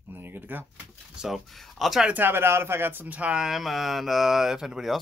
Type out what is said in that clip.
And then you're good to go. So I'll try to tab it out if I got some time, and if anybody else